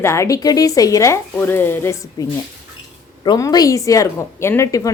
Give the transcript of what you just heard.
இது அடிக்கடி செய்கிற ஒரு ரெசிபிங்க. ரொம்ப ஈஸியாக இருக்கும். என்ன டிஃபன்.